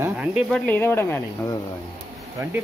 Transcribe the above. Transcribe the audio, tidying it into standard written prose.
வண்டி பாட்டில் இதை விட மேலேங்க. அதான். வண்டி.